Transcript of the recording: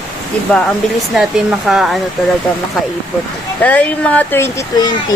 Diba? Ang bilis natin maka, ano talaga, makaipon. Pero yung mga 2020,